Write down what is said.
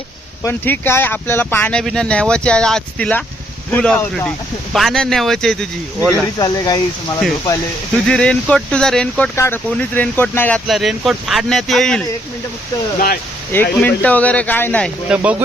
पण ठीक आहे, आपल्याला पाण्या बिण्या न्यावाची आहे आज तिला. फुल ऑफ पाण्यात न्यावाची आहे तुझी ओला. घरी चालले गाईस, मला झोप आले. तुझी रेनकोट, तुझा रेनकोट काढ. कोणीच रेनकोट नाही घातला, रेनकोट फाडण्यात येईल. एक मिनिट फक्त. एक मिनिट वगैरे काय नाही, तर बघू.